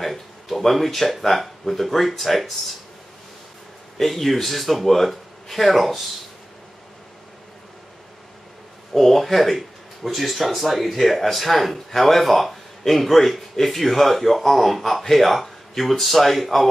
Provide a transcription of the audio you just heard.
But when we check that with the Greek text, it uses the word cheros or heri, which is translated here as hand. However, in Greek, if you hurt your arm up here, you would say, oh,